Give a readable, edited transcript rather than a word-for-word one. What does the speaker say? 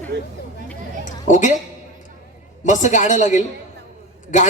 Okay, मस्त गाणं लागेल. गाणं.